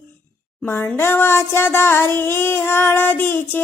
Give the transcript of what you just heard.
मांडवाच्या दारी हळदीचे.